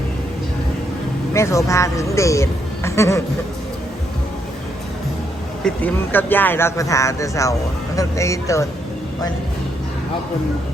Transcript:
แม่โสภาถึงเดช พี่ติ๋มกับยายรักประถาแต่เสาไอ้ตนมัน เอาคน